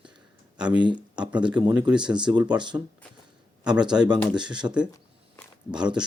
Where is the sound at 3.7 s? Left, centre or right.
Centre.